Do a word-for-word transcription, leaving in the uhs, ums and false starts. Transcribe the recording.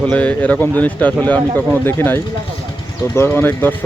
আসলে এরকম জিনিসটা আসলে আমি কখনো দেখি নাই। তো অনেক দর্শক।